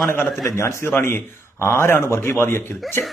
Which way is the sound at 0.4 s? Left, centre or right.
Left.